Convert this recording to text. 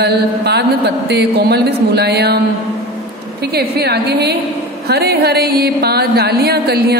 पाद में पत्ते, कोमल मीन्स मुलायम, ठीक है। फिर आगे है हरे हरे ये पात डालियां कलियां।